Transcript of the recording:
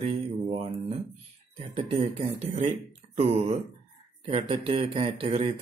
1, KTET category 2, KTET category.